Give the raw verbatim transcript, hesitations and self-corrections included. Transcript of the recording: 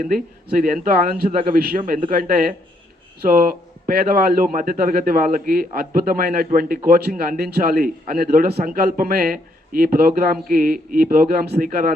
So ఇది ఎంతో ఆనందించదగ్గ విషయం. ఎందుకంటే సో పేదవాళ్ళు, మధ్యతరగతి వాళ్ళకి అద్భుతమైనటువంటి కోచింగ్ అందించాలి అనే దృఢ సంకల్పమే ఈ ప్రోగ్రామ్కి ఈ ప్రోగ్రామ్ శ్రీకారాన్ని.